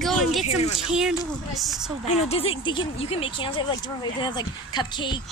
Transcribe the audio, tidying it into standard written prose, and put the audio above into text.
Go and get some candles. So bad. I know. You can make candles. They have like different flavors. They have like cupcake.